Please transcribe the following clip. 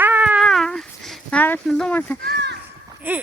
Навіть не думайте. І